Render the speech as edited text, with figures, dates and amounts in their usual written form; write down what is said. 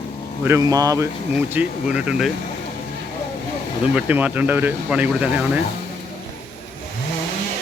ഒരു മാവ് മൂച്ചി വീണിട്ടുണ്ട്. അതും വെട്ടി മാറ്റേണ്ട ഒരു പണി കൂടി തന്നെയാണ്.